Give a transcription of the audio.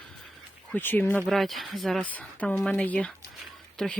Хочу їм набрати зараз. Там у мене є трохи.